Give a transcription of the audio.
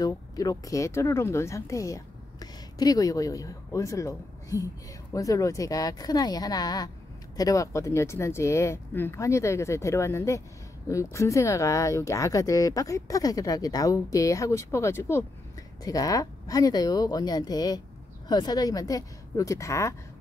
이렇게 쪼르륵 놓은 상태예요. 그리고 이거 온슬로우. 온슬로우 제가 큰 아이 하나 데려왔거든요. 지난주에 환희다육에서 데려왔는데 군생아가 여기 아가들 빠글빠글하게 나오게 하고 싶어가지고 제가 환희다육 언니한테 사장님한테 이렇게 다